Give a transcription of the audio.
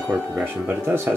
Chord progression, but it does have